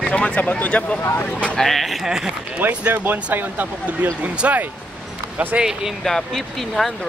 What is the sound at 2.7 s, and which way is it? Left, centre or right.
Speech, right.